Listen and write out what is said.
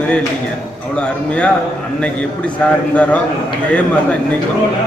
இல்லைங்க. அவ்வளோ அருமையாக அன்னைக்கு எப்படி சார் இருந்தாரோ அதே மாதிரி தான் இன்றைக்கும்.